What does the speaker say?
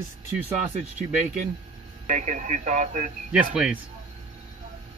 Two sausage, two bacon. Bacon, two sausage. Yes, please.